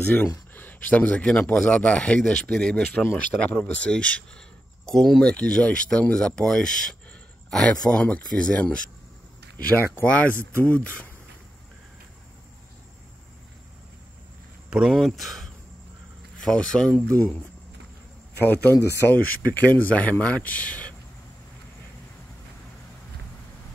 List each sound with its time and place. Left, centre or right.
0.0 s speech: left
10.0 s speech: centre
14.7 s speech: centre
18.4 s speech: left